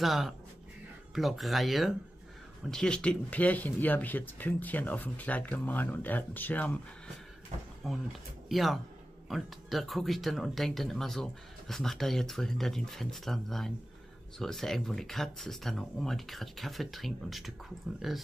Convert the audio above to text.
Blockreihe. Und hier steht ein Pärchen. Ihr habe ich jetzt Pünktchen auf dem Kleid gemalt und er hat einen Schirm. Und ja, und da gucke ich dann und denke dann immer so, was macht da jetzt wohl hinter den Fenstern sein? So, ist da irgendwo eine Katze, ist da eine Oma, die gerade Kaffee trinkt und ein Stück Kuchen isst?